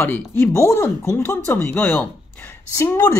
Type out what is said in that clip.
이 모든 공통점은 이거예요. 식물이.